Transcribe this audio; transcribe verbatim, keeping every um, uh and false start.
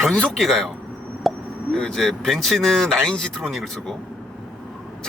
변속기가요. 이제 벤츠는 나인 지 트로닉을 쓰고.